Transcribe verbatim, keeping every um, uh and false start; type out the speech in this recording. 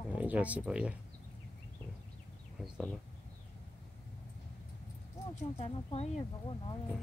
Giờ chỉ vậy á. Sao nó? Ô, chúng ta nó phải gì mà nó.